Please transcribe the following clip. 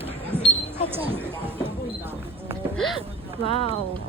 하차입니다. 와우.